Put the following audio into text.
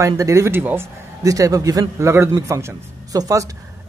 Find the derivative of this type of given logarithmic functions. So first